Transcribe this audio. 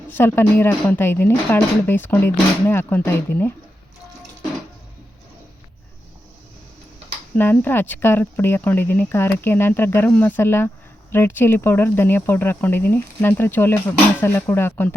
ಸ್ವಲ್ಪ ನೀರು ಹಾಕ್ಕೊತಾ ಇದ್ದೀನಿ. ಕಾಳುಗಳು ಬೇಯಿಸ್ಕೊಂಡಿದ್ದ ನೀರನ್ನೇ ಹಾಕ್ಕೊತಾ ಇದ್ದೀನಿ. ನಂತರ ಅಚ್ಚ ಖಾರದ ಪುಡಿ ಹಾಕ್ಕೊಂಡಿದ್ದೀನಿ ಖಾರಕ್ಕೆ. ನಂತರ garam masala, red chilli powder, ಧನಿಯಾ ಪೌಡರ್ ಹಾಕ್ಕೊಂಡಿದ್ದೀನಿ. ನಂತರ ಚೋಲೆ ಮಸಾಲ ಕೂಡ ಹಾಕ್ಕೊತಾ.